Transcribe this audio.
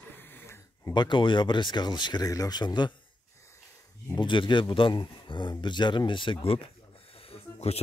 Боковой обрезка кылыш керек эле ошондо. Бул жерге будан 1,5 эсе көп.